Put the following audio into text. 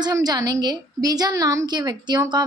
आज हम जानेंगे बीजल नाम के व्यक्तियों का।